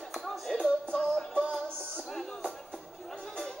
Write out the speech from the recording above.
Et le temps passe.